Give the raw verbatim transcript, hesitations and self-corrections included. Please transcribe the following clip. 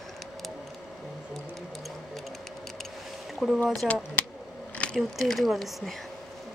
これはじゃあ予定ではですね。